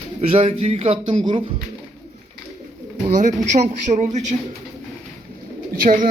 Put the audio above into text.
Özellikle ilk attığım grup, bunlar hep uçan kuşlar olduğu için içeriden.